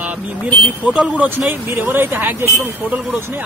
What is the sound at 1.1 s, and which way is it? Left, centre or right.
Speech, right.